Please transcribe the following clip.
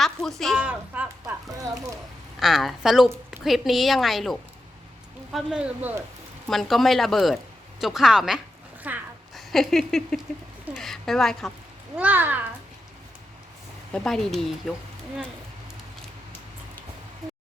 พูดสิ ครับปะระเบิด สรุปคลิปนี้ยังไงลูก มันก็ไม่ระเบิด มันก็ไม่ระเบิด จบข่าวไหม ค่ะ บ๊ายบายครับ ว่า บ๊ายบายดีๆยก นั่น